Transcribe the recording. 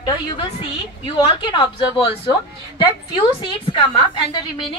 You will see, you all can observe also that few seeds come up and the remaining